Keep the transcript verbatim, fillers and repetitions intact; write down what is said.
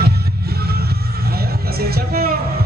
Ayan, pasensya po.